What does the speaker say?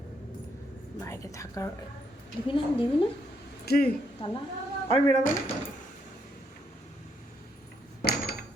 বাইরে থাকা দিবি না, দিবি না। কি? তালা। আমি বেরাবো না।